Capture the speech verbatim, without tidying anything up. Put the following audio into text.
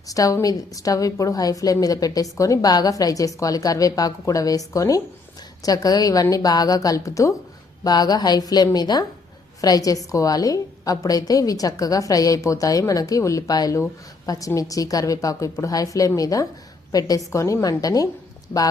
Stove మీద stove ఇప్పుడు high flame మీద పెట్టేసుకొని బాగా ఫ్రై చేసుకోవాలి. కరివేపాకు కూడా వేసుకొని చక్కగా ఇవన్నీ బాగా కలుపుతూ బాగా హై ఫ్లేమ్ మీద ఫ్రై చేసుకోవాలి. అప్పుడైతే ఇవి చక్కగా ఫ్రై అయిపోతాయి మనకి ఉల్లిపాయలు, పచ్చిమిర్చి, కరివేపాకు. ఇప్పుడు హై ఫ్లేమ్ మీద పెట్టేసుకొని మంటని బాగా.